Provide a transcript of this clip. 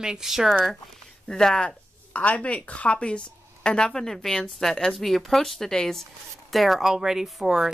Make sure that I make copies enough in advance that as we approach the days, they are all ready for